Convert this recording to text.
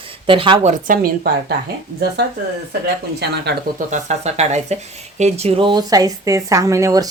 तर हा वरचा मेन पार्ट आहे. जसाच सगळ्या कुंचांना काढतो तो तसा असा काढायचा. हे 0 साईज ते 6 महिने वर्ष.